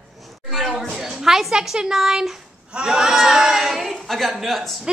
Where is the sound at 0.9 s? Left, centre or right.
Centre.